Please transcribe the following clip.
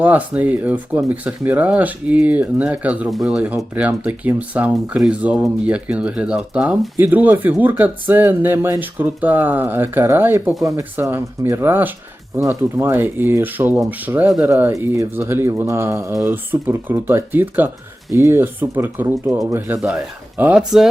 Класний в коміксах Міраж, і NECA зробила його прям таким самим крейзовим, як він виглядав там. І друга фігурка — це не менш крута Караї по коміксам Міраж. Вона тут має і шолом Шредера, і взагалі вона супер крута тітка і супер круто виглядає. А це